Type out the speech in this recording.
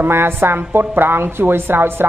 មាសម្ពុទ្ធព្រះអង្គជួយស្រោចស្រ